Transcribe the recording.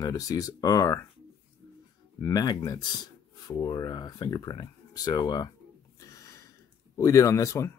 Notice these are magnets for fingerprinting. So what we did on this one